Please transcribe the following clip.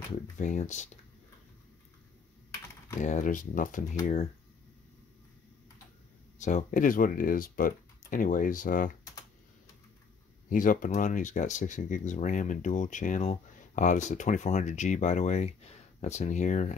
To advanced. Yeah, there's nothing here. So it is what it is. But anyways, he's up and running. He's got 16 gigs of RAM and dual channel. This is a 2400G, by the way. That's in here.